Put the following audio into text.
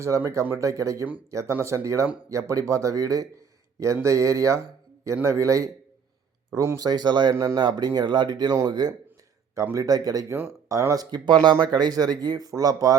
எல்லாமே கம்ப்ளீட்டாக கிடைக்கும். எத்தனை சென்ட் இடம், எப்படி பார்த்த வீடு, எந்த ஏரியா, என்ன விலை, ரூம் சைஸ் எல்லாம் என்னென்ன அப்படிங்கிற எல்லா டீட்டெயிலும் உங்களுக்கு கம்ப்ளீட்டாக கிடைக்கும். அதனால் ஸ்கிப் பண்ணாமல் கடைசி வரைக்கும் ஃபுல்லாக.